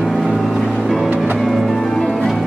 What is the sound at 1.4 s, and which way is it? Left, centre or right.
Music, centre.